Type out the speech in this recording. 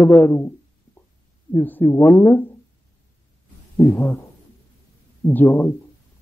Wherever you see oneness, you have joy.